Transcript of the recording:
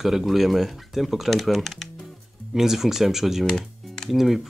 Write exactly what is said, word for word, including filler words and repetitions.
Regulujemy tym pokrętłem. Między funkcjami przechodzimy innymi.